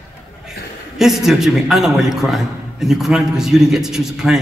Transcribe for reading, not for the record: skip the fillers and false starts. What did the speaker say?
Here's the deal, Jimmy. I know why you're crying. And you're crying because you didn't get to choose a plane.